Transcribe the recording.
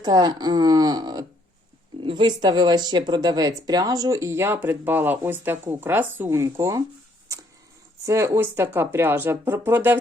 Виставила ще продавець пряжу, і я придбала ось таку красуньку. Це ось така пряжа.